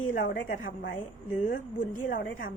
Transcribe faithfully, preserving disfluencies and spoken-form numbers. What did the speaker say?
ที่เราได้กระทำไว้ หรือบุญที่เราได้ทำ